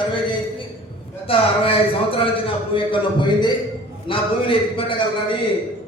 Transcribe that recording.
Survey చేయించి గత 65 సంవత్సరాల నుంచి నా భూమి ఎక్కడో పోయింది, నా భూమిని ఎత్తిపెట్టగలరని.